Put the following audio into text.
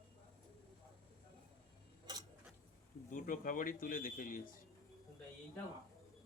দুটো খাবারই তুলে দেখে নিয়েছি। কোনটা, এইটাও?